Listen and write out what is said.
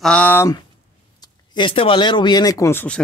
Este valero viene con sus